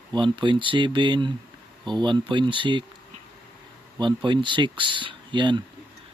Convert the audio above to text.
1.7 o 1.6, 1.6 yan.